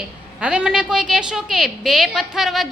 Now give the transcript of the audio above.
હવે મને કોઈ કહેશો કે બે પથ્થર વધુ?